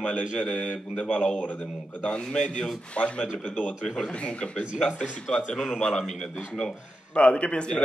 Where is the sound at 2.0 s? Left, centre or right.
Left.